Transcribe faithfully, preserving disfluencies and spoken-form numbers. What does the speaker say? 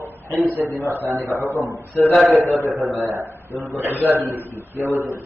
हिल्म से दिमाग लाने का हुक्म सजा के तौर पर फरमाया कि उनको सजा दी इसकी कि वो।